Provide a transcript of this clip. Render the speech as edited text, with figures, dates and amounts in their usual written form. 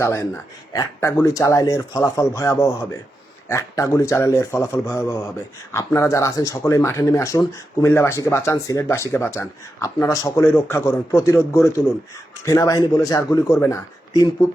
চালায়েন না। একটা গুলি চালাইলে এর ফলাফল ভয়াবহ হবে। একটা গুলি চালালে এর ফলাফল ভয়াবহ হবে। আপনারা যারা আছেন সকলেই মাঠে নেমে আসুন, কুমিল্লাবাসীকে বাঁচান, সিলেটবাসীকে বাঁচান। আপনারা সকলেই রক্ষা করুন, প্রতিরোধ গড়ে তুলুন। সেনাবাহিনী বলেছে আর গুলি করবে না। তিন।